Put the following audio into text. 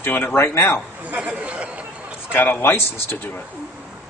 Doing it right now. He's got a license to do it.